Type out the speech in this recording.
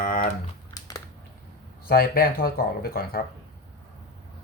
ล ใส่แป้งทอดกรอบลงไปก่อนครับ